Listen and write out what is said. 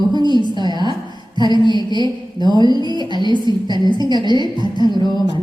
흥이 있어야 다른 이에게 널리 알릴 수 있다는 생각을 바탕으로.